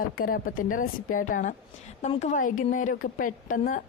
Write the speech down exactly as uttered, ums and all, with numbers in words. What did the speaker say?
ശർക്കര അപ്പത്തിന്റെ റെസിപ്പി ആയിട്ടാണ്. നമുക്ക് വൈകുന്നേരമൊക്കെ പെട്ടെന്ന്